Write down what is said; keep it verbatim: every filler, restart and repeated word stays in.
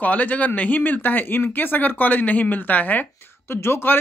College अगर नहीं मिलता है, इनकेस अगर कॉलेज नहीं मिलता है तो जो कॉलेज।